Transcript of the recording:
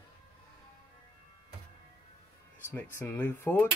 This makes them move forward.